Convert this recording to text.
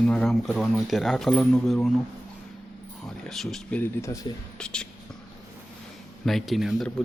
કામ કરવાનું હોય ત્યારે આ કલરનું પહેરવાનું. અરે, શૂઝ પહેરી લીધા છે નાઇકીને અંદર.